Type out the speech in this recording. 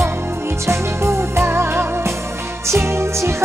风雨吹不倒，轻轻。